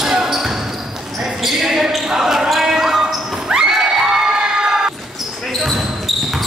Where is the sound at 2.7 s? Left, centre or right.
Centre.